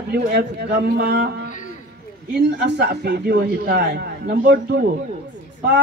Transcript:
WF gam a in asahpeh diu ahitai. Number 2, Pa.